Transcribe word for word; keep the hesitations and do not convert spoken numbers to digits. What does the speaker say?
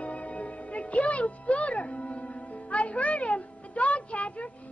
They're killing Scooter. I heard him, the dog catcher.